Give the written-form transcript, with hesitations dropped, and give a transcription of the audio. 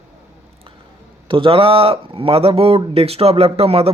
তো যারা motherboard, desktop, laptop mother.